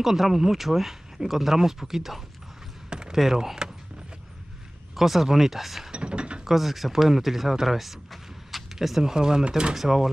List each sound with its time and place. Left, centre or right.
0.0 s speech: centre
2.9 s a sound: centre
3.2 s speech: centre
4.9 s speech: centre
5.9 s mechanisms: right
6.4 s speech: centre